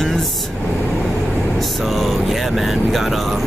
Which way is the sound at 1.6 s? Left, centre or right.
Centre.